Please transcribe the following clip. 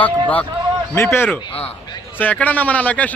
బ్రాక్. మీ పేరు? సో ఎక్కడన్నా మన లొకేషన్?